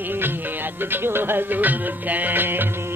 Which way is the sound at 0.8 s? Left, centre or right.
Right.